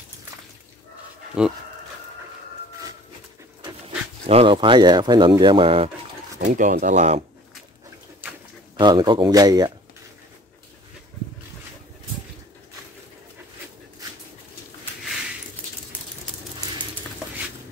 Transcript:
Ừ. Đó là phái vậy, phái nịnh vậy mà không cho người ta làm. Thôi là có cọng dây ạ.